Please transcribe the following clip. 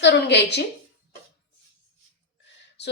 करून घ्यायची.